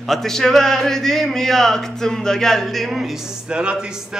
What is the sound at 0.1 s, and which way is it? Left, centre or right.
Speech, centre.